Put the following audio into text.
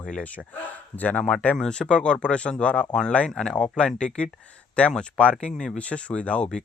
લેશે, જેના માટે મ્યુનિસિપલ કોર્પોરેશન દ્વારા ઓનલાઈન અને ઓફલાઈન ટિકિટ તેમજ પાર્કિંગની વિશેષ સુવિધા ઊભી.